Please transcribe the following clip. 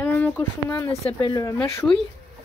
La maman cochon d'Inde, elle s'appelle Mâchouille.